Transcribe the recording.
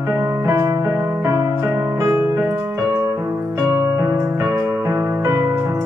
(no speech)